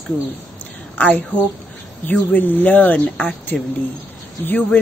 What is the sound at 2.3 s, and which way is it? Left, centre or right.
A woman's voice, left.